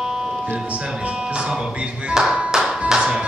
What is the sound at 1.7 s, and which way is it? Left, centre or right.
Music, right.